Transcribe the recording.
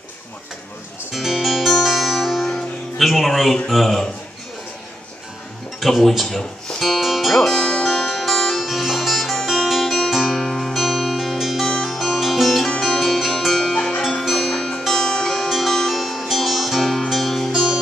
This one I wrote a couple weeks ago. Really?